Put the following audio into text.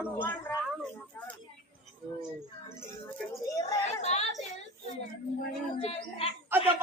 அந்த.